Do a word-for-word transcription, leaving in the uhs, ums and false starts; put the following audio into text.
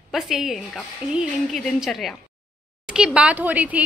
बस यही है इनका, यही है इनकी दिनचर्या। इसकी बात हो रही थी।